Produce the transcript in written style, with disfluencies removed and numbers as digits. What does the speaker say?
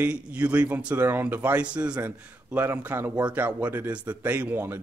You leave them to their own devices and let them kind of work out what it is that they want to